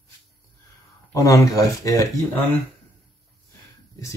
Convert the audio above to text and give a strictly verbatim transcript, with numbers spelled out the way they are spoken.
Und dann greift er ihn an. Ist